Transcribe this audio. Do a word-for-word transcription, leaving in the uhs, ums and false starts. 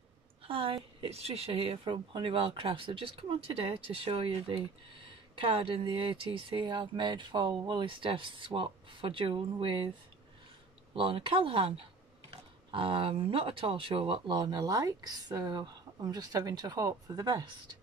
Hi, it's Tricia here from Honeywell Crafts. I've just come on today to show you the card in the A T C I've made for Woolly Steph's swap for June with Lorna Callaghan. I'm not at all sure what Lorna likes, so I'm just having to hope for the best.